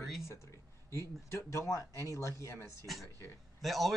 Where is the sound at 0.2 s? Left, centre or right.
Left.